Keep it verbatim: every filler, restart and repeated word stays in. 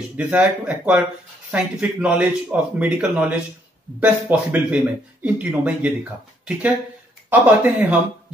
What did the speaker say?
Desire to acquire scientific knowledge और medical knowledge best possible way में, इन तीनों में ये दिखा। ठीक है, अब आते हैं हम।